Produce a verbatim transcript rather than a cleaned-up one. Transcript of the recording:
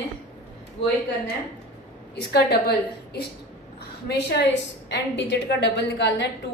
वही करना है, इसका डबल, इस हमेशा इस एंड डिजिट का डबल निकालना है। टू।